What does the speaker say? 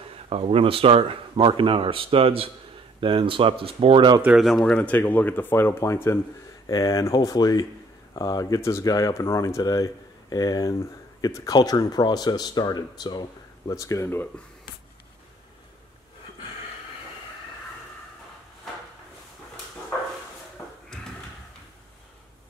We're going to start marking out our studs, then slap this board out there. Then we're going to take a look at the phytoplankton and hopefully get this guy up and running today and get the culturing process started. So let's get into it.